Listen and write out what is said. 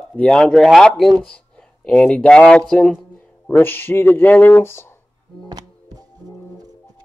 DeAndre Hopkins, Andy Dalton, Rashida Jennings.